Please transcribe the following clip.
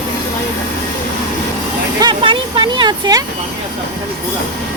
হ্যাঁ, পানি পানি আছে।